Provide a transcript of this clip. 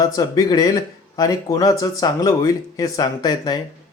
कोणाचं बिघडेल आणि कोणाचं चांगलं होईल हे सांगता येत नाही.